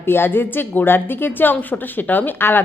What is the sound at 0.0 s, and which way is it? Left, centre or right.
A woman's voice, left.